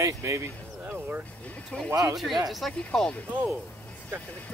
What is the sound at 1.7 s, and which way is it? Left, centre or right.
Speech, centre.